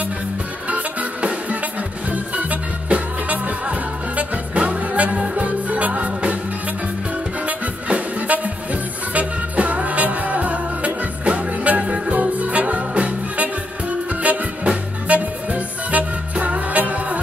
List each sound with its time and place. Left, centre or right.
0.7 s music: right
7.4 s music: right